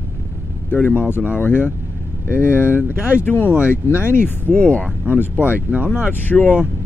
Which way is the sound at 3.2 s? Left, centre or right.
Left.